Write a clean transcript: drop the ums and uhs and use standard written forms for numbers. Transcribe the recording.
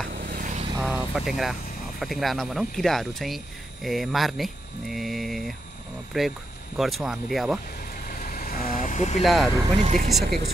फटेङ्ग्रा नभनौँ, किराहरू चाहिँ मार्ने प्रयोग गर्छौँ हामीले। अब कोपिलाहरू पनि देखिसकेको।